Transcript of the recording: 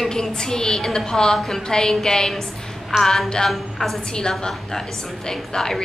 Drinking tea in the park and playing games, and as a tea lover, that is something that I